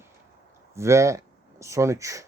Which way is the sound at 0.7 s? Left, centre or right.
Centre.